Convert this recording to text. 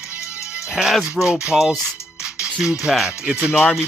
Hasbro Pulse 2-pack. It's an army